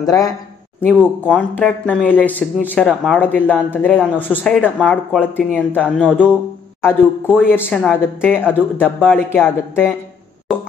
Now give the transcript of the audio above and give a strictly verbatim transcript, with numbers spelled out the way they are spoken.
ಅಂದರೆ ನೀವು ಕಾಂಟ್ರಾಕ್ಟ್ನ ಮೇಲೆ ಸಿಗ್ನೇಚರ್ ಮಾಡೋದಿಲ್ಲ ಅಂತಂದರೆ ನಾನು ಸುಸೈಡ್ ಮಾಡ್ಕೊಳ್ತೀನಿ ಅಂತ ಅನ್ನೋದು ಅದು ಕೋಯರ್ಷನ್ ಆಗುತ್ತೆ, ಅದು ದಬ್ಬಾಳಿಕೆ ಆಗುತ್ತೆ.